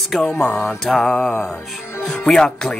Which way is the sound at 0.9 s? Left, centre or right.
Centre.